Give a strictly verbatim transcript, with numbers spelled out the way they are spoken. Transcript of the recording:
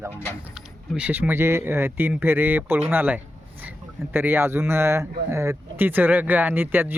जाऊन बांधतो. विशेष म्हणजे अ, तीन फेरे पळून आलाय तरी अजून अ, तीच रग आणि त्याच.